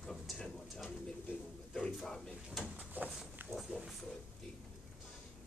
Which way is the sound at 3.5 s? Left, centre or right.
Centre.